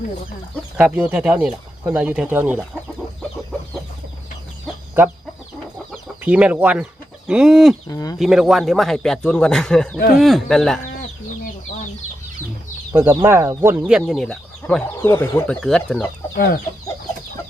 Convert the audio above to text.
ครับอยู่แถวๆนี้แหละเพิ่นมาอยู่แถวๆนี้แหละกับผีแม่ลูกอ่อน อืม ผีแม่ลูกอ่อนที่มาให้80ก่อน นั่นแหละ ผีแม่ลูกอ่อน เพิ่นก็มาวนเวียนอยู่นี่แหละว่าคือว่าไปพุดไปเกิดซั่นดอก เออ